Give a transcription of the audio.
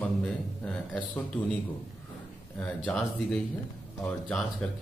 में एसओ ट्यूनी को जांच दी गई है और जांच करके।